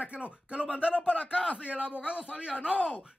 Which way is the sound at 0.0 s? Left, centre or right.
Right.